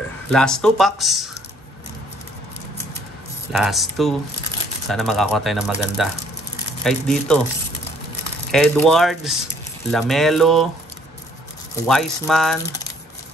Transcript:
Last two packs. Last two. Sana makakuha tayo ng maganda. Kahit dito. Edwards, Lamelo, Wiseman,